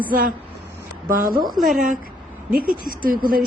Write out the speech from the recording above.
Bağlı olarak negatif duygular.